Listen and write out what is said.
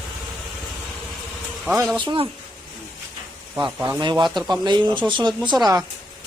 Okay, labas mo na. Parang may water pump na yung susunod mo, sir, ah.